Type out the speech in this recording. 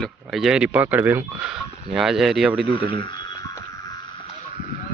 આજે રહી પાકડ ભેહું અને આજે રહી આપણી દૂધણી.